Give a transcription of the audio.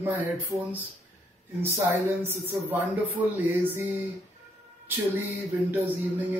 My headphones in silence. It's a wonderful, lazy, chilly winter's evening.